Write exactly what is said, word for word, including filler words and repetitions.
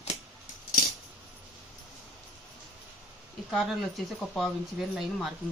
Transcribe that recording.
ఈ కార్నర్లో వచ్చేసి ఒక పావు ఇంచు వేలు లైన్ మార్కింగ్.